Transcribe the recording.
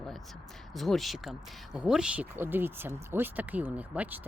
З горщика. Горщик, от дивіться, ось такий у них, бачите?